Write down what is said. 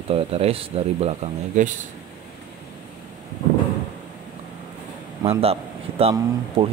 Toyota Raize dari belakang ya guys. Mantap, hitam full.